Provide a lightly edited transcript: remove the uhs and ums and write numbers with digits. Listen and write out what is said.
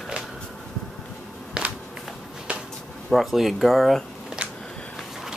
Broccoli and Gaara.